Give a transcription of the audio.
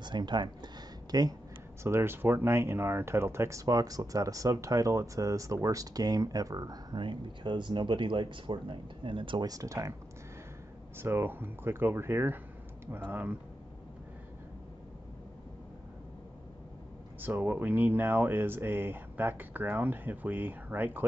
Same time. Okay, so there's Fortnite in our title text box. Let's add a subtitle. It says the worst game ever, right? Because nobody likes Fortnite and it's a waste of time. So click over here. So what we need now is a background. If we right click